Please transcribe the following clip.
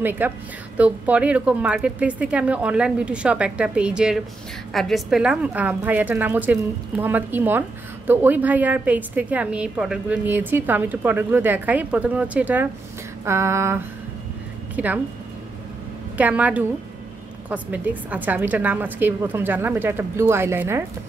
Makeup. তো পরে এরকম মার্কেট প্লেস থেকে আমি online beauty shop একটা পেজের অ্যাড্রেস পেলাম। ভাইয়াটার নাম হচ্ছে মোহাম্মদ ইমন। তো ওই ভাইয়ার পেজ থেকে আমি এই প্রোডাক্টগুলো নিয়েছি। তো আমি একটু প্রোডাক্টগুলো দেখাই। প্রথমে হচ্ছে এটা কী নাম, ক্যামাডু কসমেটিক্স। আচ্ছা, আমি এটার নাম আজকে প্রথম জানলাম। এটা একটা ব্লু আইলাইনার।